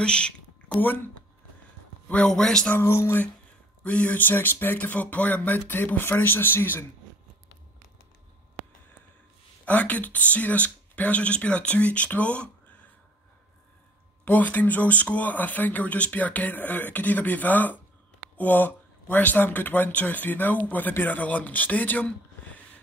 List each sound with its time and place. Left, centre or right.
0.0 s a man's voice: centre
0.7 s speech: left
2.0 s a man's voice: centre
2.7 s speech: left
3.8 s speech: centre
9.7 s speech: left
14.2 s speech: left